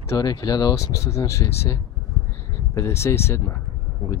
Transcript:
Виктория, 1857 година.